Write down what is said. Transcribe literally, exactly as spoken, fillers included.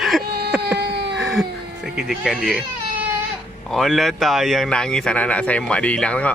Saya kerjakan dia. Allah tak yang nangis anak-anak saya, mak dia hilang tengok.